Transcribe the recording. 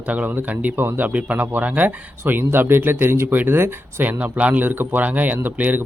தகவலை வந்து கண்டிப்பாக வந்து அப்டேட் பண்ண போகிறாங்க. ஸோ இந்த அப்டேட்டில் தெரிஞ்சு போயிடுது. ஸோ என்ன பிளானில் இருக்க போகிறாங்க, எந்த பிளேயருக்கு.